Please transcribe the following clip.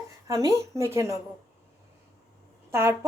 আমি মেখে নেব। তারপর।